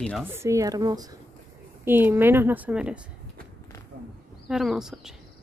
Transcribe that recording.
Sí, ¿no? Sí, hermoso. Y menos no se merece. Hermoso, che.